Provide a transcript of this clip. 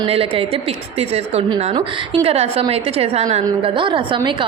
అయితే పిక్స్ తీసేసుకుంటున్నాను. ఇంకా రసం అయితే చేశాను కదా, రసమే.